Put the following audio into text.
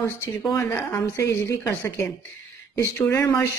उस चीज़ को हमसे इजीली कर सके। Student must.